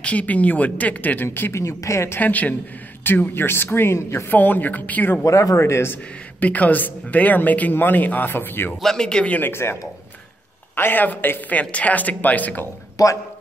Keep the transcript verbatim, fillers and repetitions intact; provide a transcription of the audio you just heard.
Keeping you addicted and keeping you pay attention to your screen, your phone, your computer, whatever it is, because they are making money off of you. Let me give you an example. I have a fantastic bicycle, but